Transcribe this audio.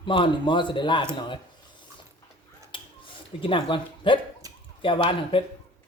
หม้อนี่หม้อสิได้ล่าพี่น้องเอ้ย ไปกินน้ำก่อนเพชรแก้วหวานทางเพชร